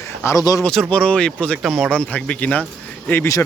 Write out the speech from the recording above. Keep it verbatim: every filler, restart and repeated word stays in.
আরও দশ বছর পরেও এই প্রজেক্টটা মডার্ন থাকবে কিনা এই বিষয়টা।